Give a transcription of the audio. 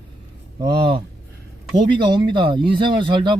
고비가 옵니다. 인생을 살다.